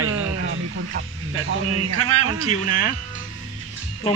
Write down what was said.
มีคนขับ แต่ตรงข้างล่างมันชิวนะ